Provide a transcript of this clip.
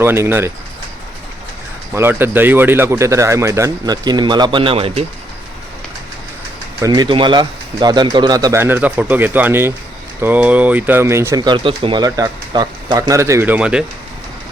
निघणार आहे. मला वाटतं दहीवडीला कुठेतरी आहे मैदान, नक्की मला पण नाही माहिती, पण मी तुम्हाला दादांकडून आता बॅनरचा फोटो घेतो आणि तो इथं मेन्शन करतोच तुम्हाला, टाकणारच आहे व्हिडिओमध्ये.